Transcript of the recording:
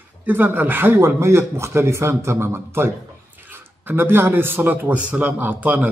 إذن الحي والميت مختلفان تماما. طيب، النبي عليه الصلاة والسلام أعطانا.